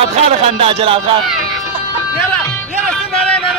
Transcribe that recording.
خان خندا جلال خان. یاره یاره.